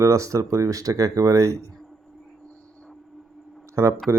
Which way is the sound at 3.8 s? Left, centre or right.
Right.